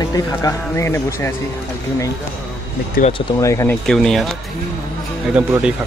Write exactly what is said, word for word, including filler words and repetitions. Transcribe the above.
অনেকটাই ফাঁকা, আমি এখানে বসে আছি, আর কেউ নেই। দেখতে পাচ্ছ তোমরা, এখানে কেউ নেই আর, একদম পুরোটাই ফাঁকা।